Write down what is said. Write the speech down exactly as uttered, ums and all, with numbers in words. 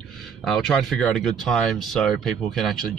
I'll try and figure out a good time so people can actually